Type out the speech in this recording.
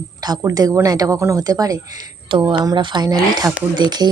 ঠাকুর দেখবো না, এটা কখনো হতে পারে? তো আমরা ফাইনালি ঠাকুর দেখেই।